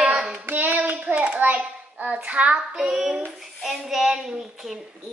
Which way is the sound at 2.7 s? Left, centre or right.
Centre.